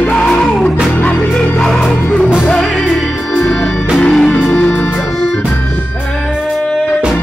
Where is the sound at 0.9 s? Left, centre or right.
Left.